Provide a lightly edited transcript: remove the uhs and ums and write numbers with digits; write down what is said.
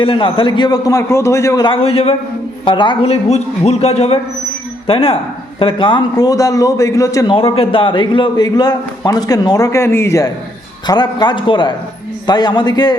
পেলে না, তাহলে কী হবে? তোমার ক্রোধ হয়ে যাবে, রাগ হয়ে যাবে, আর রাগ হলে ভুল কাজ হবে, তাই না? তাহলে কাম, ক্রোধ আর লোভ এগুলো হচ্ছে নরকের দ্বার। এইগুলো মানুষকে নরকে নিয়ে যায়, খারাপ কাজ করায়। তাই আমাদেরকে